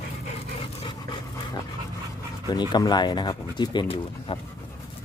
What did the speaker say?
ครับ ตัวนี้กำไลนะครับผมที่เป็นอยู่นะครับ